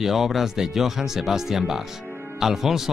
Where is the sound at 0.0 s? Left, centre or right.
Centre.